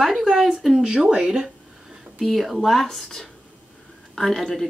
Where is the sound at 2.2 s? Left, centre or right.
Centre.